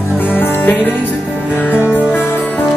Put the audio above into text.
Ken je deze?